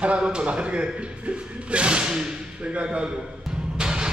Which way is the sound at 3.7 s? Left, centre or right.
Centre.